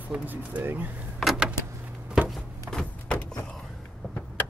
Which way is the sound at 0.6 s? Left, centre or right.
Right.